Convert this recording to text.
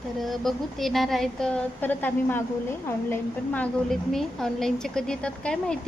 तर बघू, येणार आहे तर परत आम्ही मागवले. ऑनलाईन पण मागवलेत मी. ऑनलाईनचे कधी येतात काय माहिती.